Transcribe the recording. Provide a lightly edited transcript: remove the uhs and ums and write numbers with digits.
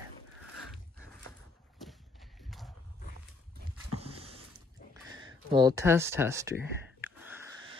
Little test tester.